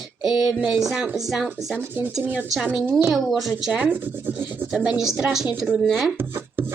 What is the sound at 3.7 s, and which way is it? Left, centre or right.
A woman's voice, right.